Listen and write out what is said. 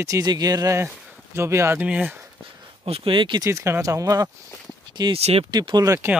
चीज़ें घेर रहा है जो भी आदमी है उसको एक ही चीज़ कहना चाहूँगा कि सेफ्टी फुल रखें।